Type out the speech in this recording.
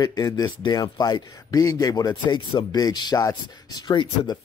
In this damn fight, being able to take some big shots straight to the